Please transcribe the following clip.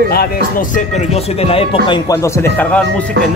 Hades, no sé, pero yo soy de la época en cuando se descargaba música en